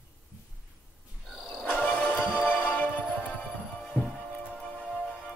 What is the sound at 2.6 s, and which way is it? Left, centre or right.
Music, left.